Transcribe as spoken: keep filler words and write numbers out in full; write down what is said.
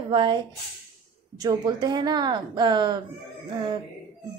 Y जो बोलते हैं ना आ, आ,